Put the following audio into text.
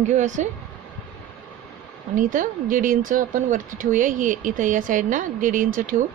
घेऊ असं आणि इथं 1.5 इंच आपण वरती ठेवूया. ही इथं या साईडना 1.5 इंच ठेवू.